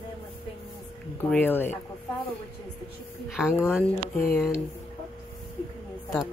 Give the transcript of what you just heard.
Grill it. Hang on and.